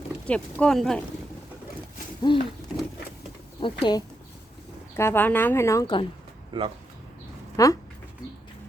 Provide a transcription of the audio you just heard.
เจ็บก้นด้วย โอเค กลับเอาน้ำให้น้องก่อน Lock. ฮะ?